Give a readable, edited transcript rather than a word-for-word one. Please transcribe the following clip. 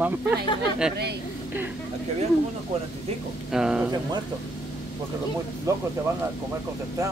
Ay, no es por ello. Aquí había como unos 45. Ah. No se han muerto. Porque los muy locos se van a comer concentrado.